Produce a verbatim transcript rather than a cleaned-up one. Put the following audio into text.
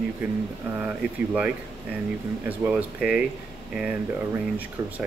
You can, uh, if you like, and you can as well as pay and arrange curbside.